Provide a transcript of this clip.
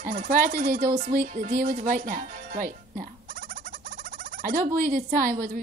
And the process is so sweet to deal with right now. Right now. I don't believe this time was.